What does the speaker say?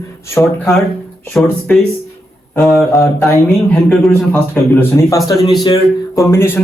Shortcut, short space, timing, hand calculation, fast calculation, এই পাঁচটা জিনিসের কম্বিনেশন।